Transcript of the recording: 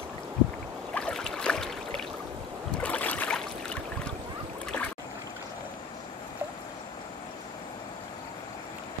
(no speech)